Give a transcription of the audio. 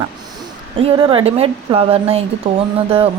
ഈ ഒരു റെഡിമെയ്ഡ് ഫ്ലവറിന് എനിക്ക് തോന്നുന്നത്.